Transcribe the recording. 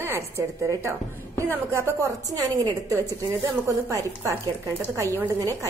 അരച്ചെടുത്തത് കേട്ടോ. ഇനി നമുക്ക് അപ്പൊ കുറച്ച് ഞാനിങ്ങനെ എടുത്ത് വെച്ചിട്ടുണ്ട്. ഇത് നമുക്കൊന്ന് പരിപ്പാക്കി എടുക്കാം കേട്ടോ. അത് കൈ കൊണ്ട് ഇങ്ങനെ.